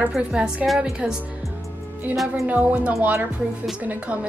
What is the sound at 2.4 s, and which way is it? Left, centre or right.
A woman's voice, right.